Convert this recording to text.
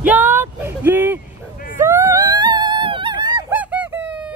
一、二、三。